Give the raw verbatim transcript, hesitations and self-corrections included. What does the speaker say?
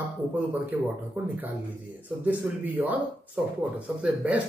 आप ऊपर ऊपर के वाटर को निकाल लीजिए। So this will be your soft water. सबसे बेस्ट।